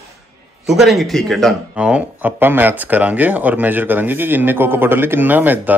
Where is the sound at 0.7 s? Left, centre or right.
Centre.